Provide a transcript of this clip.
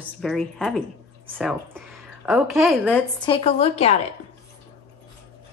Very heavy. So, okay, let's take a look at it.